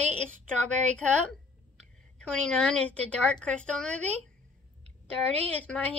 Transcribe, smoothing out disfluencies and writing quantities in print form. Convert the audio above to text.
Is Strawberry Cup. 29 is the Dark Crystal movie. 30 is My